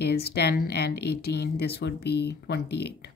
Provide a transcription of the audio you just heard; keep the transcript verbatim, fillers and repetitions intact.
Is ten and eighteen, this would be twenty-eight.